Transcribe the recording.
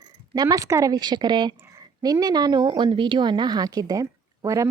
ನಮಸ್ಕಾರ ವೀಕ್ಷಕರೇ, ನಿನ್ನೆ ನಾನು ಒಂದು ವಿಡಿಯೋವನ್ನು ಹಾಕಿದ್ದೆ.